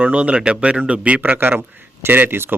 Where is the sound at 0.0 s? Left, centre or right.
Right.